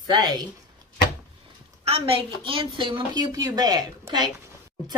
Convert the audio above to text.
Say I make it into my pew pew bag, okay?